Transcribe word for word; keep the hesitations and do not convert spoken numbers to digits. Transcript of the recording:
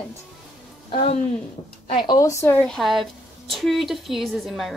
Um, I also have two diffusers in my room.